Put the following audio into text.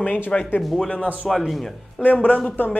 Vai ter bolha na sua linha. Lembrando também